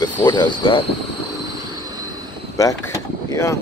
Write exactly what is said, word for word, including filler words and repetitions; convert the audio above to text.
The Ford has that. Back here.